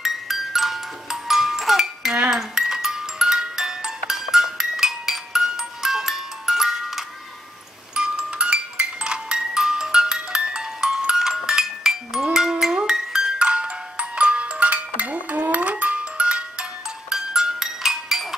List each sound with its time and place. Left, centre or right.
0.0 s music: centre